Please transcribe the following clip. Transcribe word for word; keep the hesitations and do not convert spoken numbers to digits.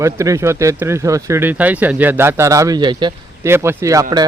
બત્રીસો તેત્રીસો સીડી થાય છે, જે દાતાર આવી જાય છે. તે પછી આપણે.